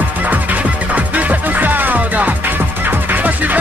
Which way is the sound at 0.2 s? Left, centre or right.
Right.